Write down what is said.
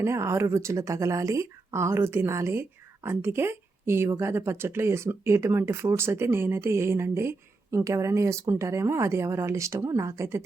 ఆరు రుచులు తగలాలి, ఆరు తినాలి. అందుకే ఈ ఉగాది పచ్చట్లో ఎటువంటి ఫ్రూట్స్ అయితే నేనైతే వేయనండి. ఇంకెవరైనా వేసుకుంటారేమో అది ఎవరి వాళ్ళ ఇష్టము, నాకైతే.